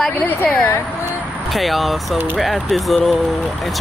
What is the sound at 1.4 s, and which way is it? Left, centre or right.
Speech, centre.